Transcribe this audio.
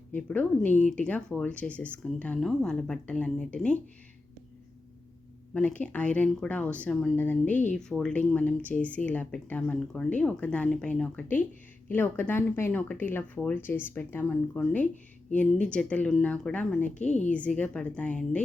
ఇప్పుడు నీట్గా ఫోల్డ్ చేసేసుకుంటాను వాళ్ళ బట్టలన్నిటినీ. మనకి ఐరన్ కూడా అవసరం ఉండదండి. ఈ ఫోల్డింగ్ మనం చేసి ఇలా పెట్టామనుకోండి, ఒకదానిపైన ఒకటి ఇలా ఒకదానిపైన ఒకటి ఇలా ఫోల్డ్ చేసి పెట్టామనుకోండి, ఎన్ని జతలు ఉన్నా కూడా మనకి ఈజీగా పడతాయండి.